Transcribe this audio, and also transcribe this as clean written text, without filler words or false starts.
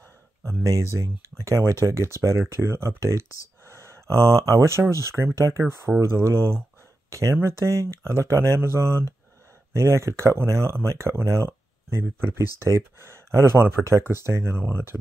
Amazing. I can't wait till it gets better too. Updates. I wish there was a screen protector for the little camera thing. I looked on Amazon. Maybe I could cut one out. I might cut one out. Maybe put a piece of tape. I just want to protect this thing. I don't want it to